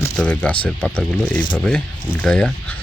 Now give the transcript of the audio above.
তবে গাছের পাতাগুলো এইভাবে উল্টায়া।